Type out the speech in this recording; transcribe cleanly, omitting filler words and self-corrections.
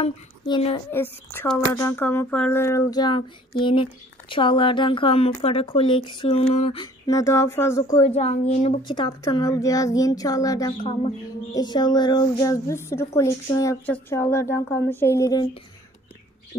Yeni eski çağlardan kalma paralar alacağım. Yeni çağlardan kalma para koleksiyonuna daha fazla koyacağım. Yeni bu kitaptan alacağız. Yeni çağlardan kalma eşyaları alacağız. Bir sürü koleksiyon yapacağız çağlardan kalma şeylerin.